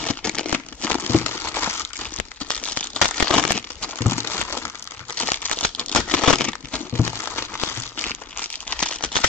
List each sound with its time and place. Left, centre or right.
0.0 s a sound: centre
0.8 s crumpling: left
2.5 s crumpling: centre
4.1 s crumpling: left
5.1 s crumpling: left
7.0 s crumpling: left
8.0 s crumpling: centre